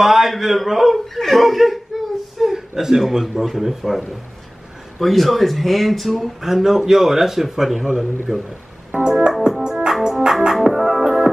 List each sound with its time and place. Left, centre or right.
0.0 s speech: centre
2.3 s whimper: centre
2.7 s speech: centre
5.0 s speech: centre
9.0 s keyboard: right
9.4 s organ: centre
10.0 s music: centre